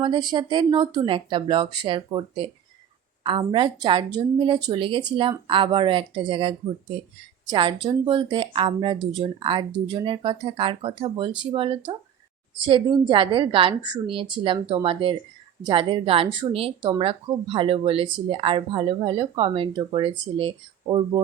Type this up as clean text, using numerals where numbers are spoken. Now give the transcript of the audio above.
তোমাদের সাথে নতুন একটা ব্লগ শেয়ার করতে। আমরা চারজন মিলে চলে গেছিলাম আবারও একটা জায়গায় ঘুরতে। চারজন বলতে আমরা দুজন, আর দুজনের কথা কার কথা বলছি বলো তো? সেদিন যাদের গান শুনিয়েছিলাম তোমাদের, যাদের গান শুনে তোমরা খুব ভালো বলেছিলে আর ভালো ভালো কমেন্টও করেছিলে। ওর।